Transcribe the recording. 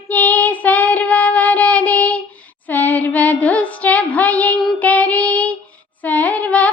సర్వవరదే సర్వదుష్టభయంకరే సర్వ.